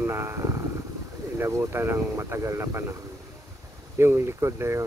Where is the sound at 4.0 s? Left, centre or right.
Right.